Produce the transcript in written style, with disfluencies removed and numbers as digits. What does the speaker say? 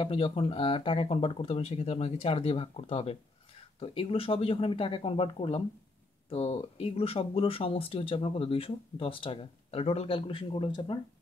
আপনি যখন টাকা কনভার্ট করতে হবেন সেক্ষেত্রে আপনাকে 4 দিয়ে ভাগ করতে হবে। তো এগুলো সবই যখন আমি টাকা কনভার্ট করলাম, তো এইগুলো সবগুলোর সমষ্টি হচ্ছে আপনার কত? 210 টাকা। তাহলে টোটাল ক্যালকুলেশন করলে হচ্ছে আপনার